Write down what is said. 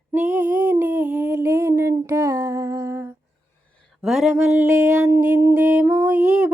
నేనే లేనంట. వరమల్లే అందిందేమో ఈ.